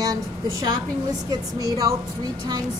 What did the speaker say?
And the shopping list gets made out 3 times.